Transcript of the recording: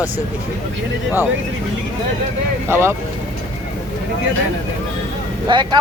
আছে দেখি। ওয়াও, কাবাব। ভাই।